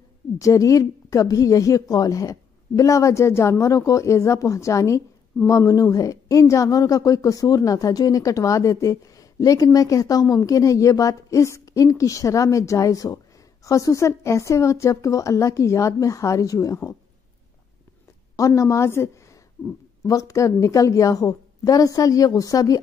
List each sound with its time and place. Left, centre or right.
0.4 s a woman's voice: left
18.3 s a woman's voice: left
20.0 s a woman's voice: left